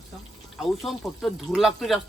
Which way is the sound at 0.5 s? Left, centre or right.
Centre.